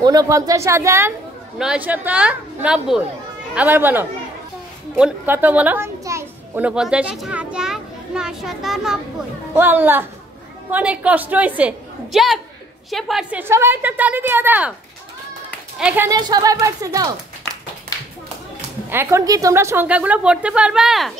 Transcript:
49,990। আবার বলো, কত বলো? 49,990। ও আল্লাহ, অনেক কষ্ট হয়েছে। যাক, সে পারছে। সবাই একটা তালি দিয়ে দাও। এখানে সবাই পারছে, যাও। এখন কি তোমরা সংখ্যাগুলো পড়তে পারবা?